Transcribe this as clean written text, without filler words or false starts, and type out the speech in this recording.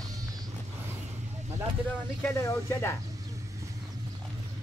ملات به من کله یا کله.